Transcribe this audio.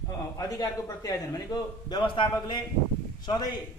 अधिकारको प्रत्यायोजन भनेको व्यवस्थापकले सधैँ।